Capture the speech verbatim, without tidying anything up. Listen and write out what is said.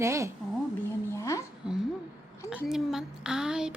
네. 어, 미음이야? 음, 한 입만. 아이.